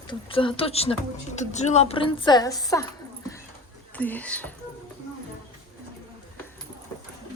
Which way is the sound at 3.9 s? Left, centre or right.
Centre.